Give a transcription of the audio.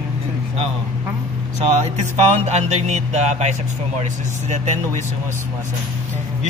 Oo. So, it is found underneath the biceps femoris. This is the tenuissimus muscle.